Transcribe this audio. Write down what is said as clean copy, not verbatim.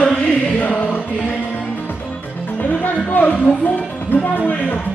Ẹnikẹ́ni tó jù fún jù fáwọn èèyàn.